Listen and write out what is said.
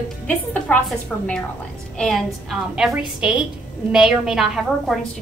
This is the process for Maryland, and every state may or may not have a recording